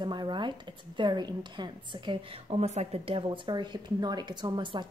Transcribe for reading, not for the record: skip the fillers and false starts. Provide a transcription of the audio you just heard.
Am I right? It's very intense, okay? Almost like the devil. It's very hypnotic. It's almost like